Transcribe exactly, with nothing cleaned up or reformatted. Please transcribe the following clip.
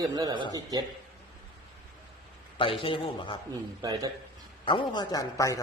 มแล้วแหละวันที่เจ็ด ไปชัยภูมิเหรอครับ อืมไปสัก เอ้าพระอาจารย์ไป